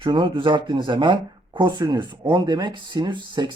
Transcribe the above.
Şunu düzelttiniz hemen. Kosinüs 10 demek sinüs 80.